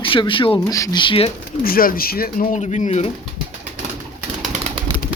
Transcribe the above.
Kuşa bir şey olmuş dişiye, güzel dişiye. Ne oldu bilmiyorum.